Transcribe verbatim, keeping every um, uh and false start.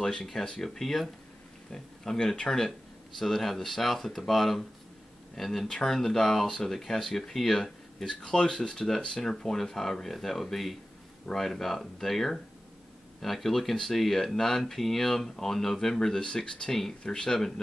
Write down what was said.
Cassiopeia. Okay. I'm going to turn it so that I have the south at the bottom, and then turn the dial so that Cassiopeia is closest to that center point of high overhead. That would be right about there. And I could look and see at nine P M on November the sixteenth, or seventh,